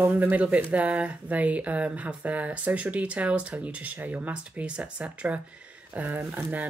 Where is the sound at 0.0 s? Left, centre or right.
Right.